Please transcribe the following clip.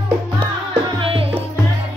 (no speech)